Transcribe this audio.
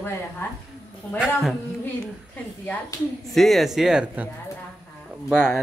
Voy a dejar. Como era gential. Sí, es cierto. Gential, ajá. Va.